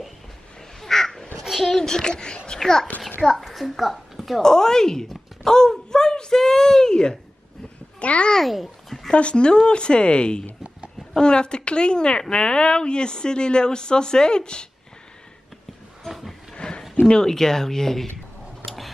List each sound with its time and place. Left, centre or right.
0.7 s duck: centre
1.4 s a sound: centre
1.7 s speech: centre
2.6 s a woman's voice: centre
4.4 s speech: centre
8.0 s a child's voice: left
8.5 s babbling: centre
9.1 s speech: left
16.1 s a sound: centre
16.5 s a sound: left
16.9 s speech: left